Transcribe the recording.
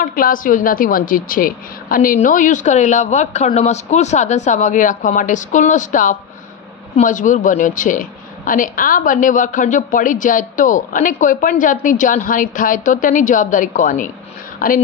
Class યોજનાથી વંચિત છે અને નો યુઝ કરેલા વર્ગખંડોમાં સ્કૂલ સાધન સામગ્રી રાખવા માટે સ્કૂલનો સ્ટાફ મજબૂર બન્યો છે. અને આ બંને વર્ગખંડ જો પડી જાય તો અને કોઈપણ જાતની જાનહાનિ થાય તો તેની જવાબદારી કોની? અને